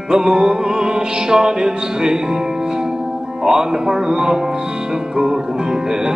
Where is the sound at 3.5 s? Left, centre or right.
Right.